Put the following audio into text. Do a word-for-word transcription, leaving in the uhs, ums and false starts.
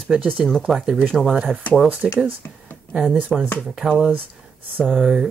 But it just didn't look like the original one that had foil stickers. And this one is different colours, so.